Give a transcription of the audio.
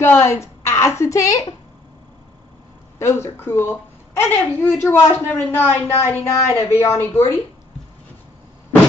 Guns acetate. Those are cool. And a future watch number 999 of Yanni Gourde.